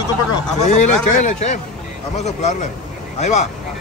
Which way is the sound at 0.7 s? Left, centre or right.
Centre.